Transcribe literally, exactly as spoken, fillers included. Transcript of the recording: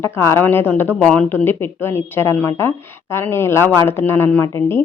కారం అనేది ఉండదు, బాగుంటుంది పెట్టు అని ఇచ్చారనమాట. కానీ నేను ఇలా వాడుతున్నాను అనమాట అండి.